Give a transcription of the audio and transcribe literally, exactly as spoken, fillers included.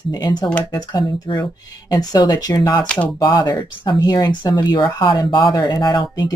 and the intellect that's coming through, and so that you're not so bothered. I'm hearing some of you are hot and bothered, and I don't think